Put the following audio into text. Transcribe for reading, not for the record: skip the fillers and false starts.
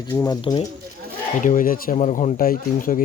মাধ্যমে। এটি হয়ে যাচ্ছে আমার ঘন্টায় 300।